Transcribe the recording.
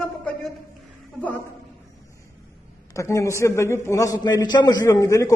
Попадет в ад. Так не, ну свет дают. У нас вот на Ильича мы живем недалеко.